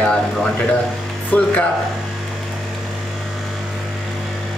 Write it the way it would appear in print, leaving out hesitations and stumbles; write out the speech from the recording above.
I wanted a full cup.